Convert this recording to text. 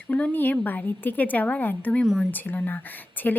গুলো নিয়ে বাড়ির দিকে যাওয়ার একদমই মন ছিল না। ছেলে।